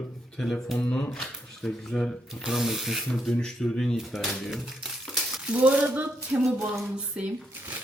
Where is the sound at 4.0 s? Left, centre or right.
Centre.